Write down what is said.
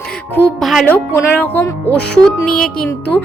খুব ভালো, কোনো রকম ওষুধ নিয়ে কিন্তু।